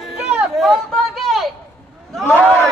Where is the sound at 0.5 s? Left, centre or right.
Centre.